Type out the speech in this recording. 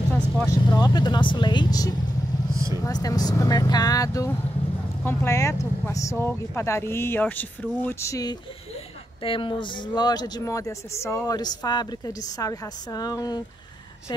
Transporte próprio do nosso leite. Sim. Nós temos supermercado completo, com açougue, padaria, hortifruti. Temos loja de moda e acessórios, fábrica de sal e ração.